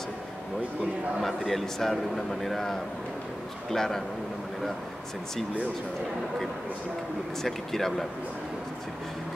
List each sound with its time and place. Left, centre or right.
1.2 s a man's voice: centre
7.4 s a man's voice: centre